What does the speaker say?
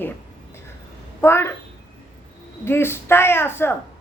पण दिसतंय असं.